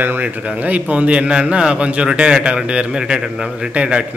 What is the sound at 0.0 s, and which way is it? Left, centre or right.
A man's voice, right.